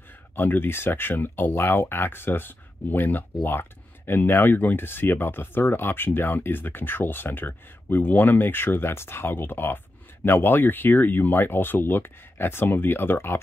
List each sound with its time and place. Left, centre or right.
0.4 s speech: left